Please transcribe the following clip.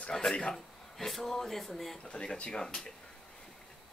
ですか、当たりが。そうですね。当たりが違うんで。